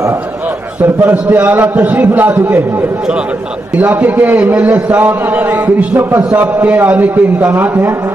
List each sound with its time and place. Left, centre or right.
1.3 s a man's voice: right
3.7 s a man's voice: right